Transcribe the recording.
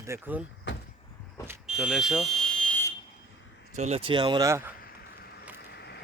দেখুন, চলে এসো, চলেছি আমরা।